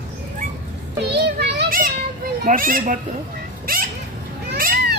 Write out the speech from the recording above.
बात करो, बात करो।